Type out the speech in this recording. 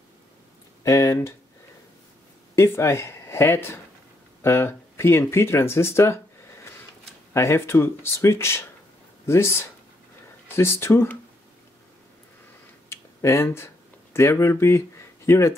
And if I had a PNP transistor, I have to switch this two, and there will be here at